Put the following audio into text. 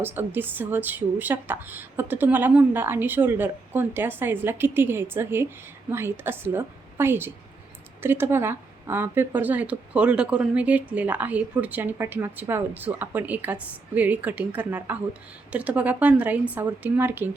अगदी सहज शिवू शकता. फक्त तुम्हाला मुंडा आणि शोल्डर कोणत्या साईजला किती घ्यायचं हे माहीत असलं पाहिजे. तर इथं बघा, पेपर जो आहे तो फोल्ड करून मी घेतलेला आहे. पुढची आणि पाठीमागची बाजू आपण एकाच वेळी कटिंग करणार आहोत. तर इथं बघा, 15 इंचावरती मार्किंग.